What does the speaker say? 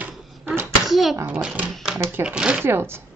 Ракету. А, вот он. Ракету будешь делать?